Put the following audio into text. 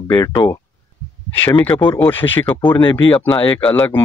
बेटों शम्मी कपूर और शशि कपूर ने भी अपना एक अलग।